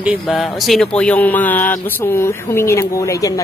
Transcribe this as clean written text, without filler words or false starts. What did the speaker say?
Diba? O sino po yung mga gustong humingi ng gulay dyan?